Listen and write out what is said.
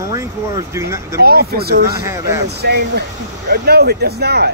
Marine Corps do not. The Marine Corps does not have in the same. No, it does not.